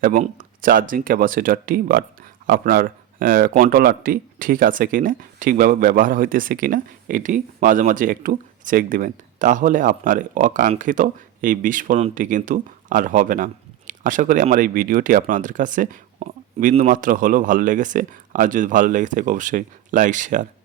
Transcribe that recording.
এবং চার্জিং ক্যাপাসিটারটি বা আপনার কন্ট্রোলারটি ঠিক আছে কিনা, ঠিকভাবে ব্যবহার হইতেছে কিনা, এটি মাঝে মাঝে একটু চেক দিবেন। তাহলে আপনার অকাঙ্ক্ষিত এই বিস্ফোরণটি কিন্তু আর হবে না। আশা করি আমার এই ভিডিওটি আপনাদের কাছে বিন্দুমাত্র হলেও ভালো লেগেছে। আর যদি ভালো লেগে থাকে অবশ্যই লাইক, শেয়ার।